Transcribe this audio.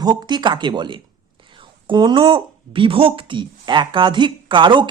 বিভক্তি কাকে বলে? কোনো বিভক্তি একাধিক কারক।